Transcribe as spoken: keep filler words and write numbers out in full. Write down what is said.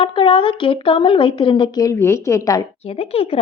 நாட்களாக கேட்காமல் வைத்திருந்த கேள்வியை கேட்டாள். எதை கேட்கிறாள்?